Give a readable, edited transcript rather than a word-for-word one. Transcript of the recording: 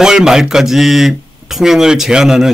4월 말까지 통행을 제한하는